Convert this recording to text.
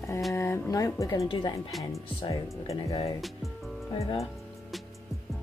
No, we're going to do that in pen. So we're going to go over.